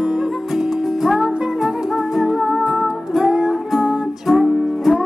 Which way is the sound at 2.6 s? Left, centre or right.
Right.